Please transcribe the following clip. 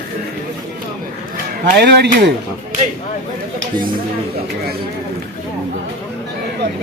കയറ് മേടിക്കുന്നത്.